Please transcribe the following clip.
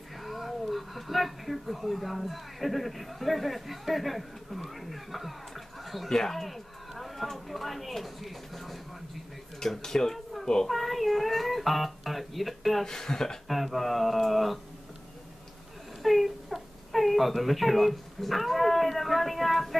Whoa. It's not purposely done. Yeah. Hey, I'm level 20. Gonna kill you. Whoa. You don't have oh, the mature. Hey, they're running after.